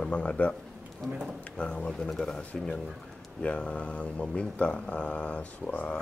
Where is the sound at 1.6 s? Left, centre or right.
Centre.